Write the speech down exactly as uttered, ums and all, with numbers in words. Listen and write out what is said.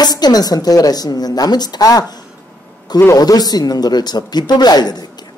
다섯 개만 선택을 하시면 나머지 다 그걸 얻을 수 있는 거를 저 비법을 알려드릴게요.